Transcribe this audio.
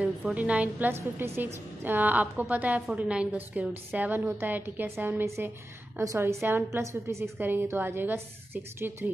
49 plus 56, आपको पता है 49 का स्क्वायर रूट 7 होता है, ठीक है। 7 में से सॉरी 7 प्लस 56 करेंगे तो आ जाएगा 63।